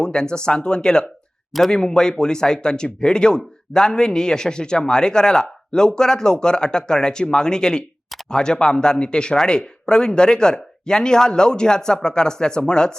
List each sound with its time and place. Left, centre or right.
0.0 s speech: centre